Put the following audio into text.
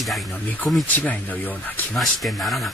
第の見込み違いのような気がしてならな。